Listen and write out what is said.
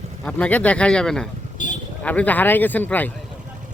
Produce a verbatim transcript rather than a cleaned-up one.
আপনাকে দেখা যাবে না, আপনি তো হারাই গেছেন প্রায়।